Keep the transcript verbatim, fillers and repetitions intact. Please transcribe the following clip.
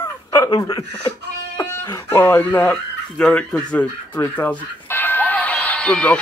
Overnight. While I nap, you get it? Because the three thousand. No.